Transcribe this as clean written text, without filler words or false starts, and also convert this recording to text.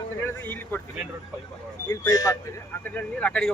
ಇಲ್ಲಿ ಕೊಡ್ತೀವಿ, ಇಲ್ಲಿ ಪೈಪ್ ಹಾಕ್ತೀವಿ, ಆ ಕಡೆ ನೀರು ಆ ಕಡೆಗೆ.